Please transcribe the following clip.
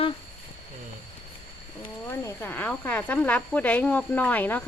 โอ้ นี่ค่ะ เอาค่ะ สำหรับผู้ใดงบน้อยเนาะ